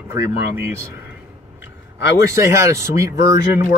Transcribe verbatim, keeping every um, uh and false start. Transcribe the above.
Creamer on these. I wish they had a sweet version where